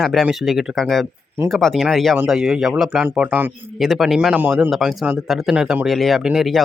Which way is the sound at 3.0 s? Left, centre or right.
Right.